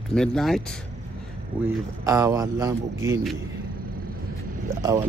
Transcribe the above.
Midnight with our Lamborghini. Our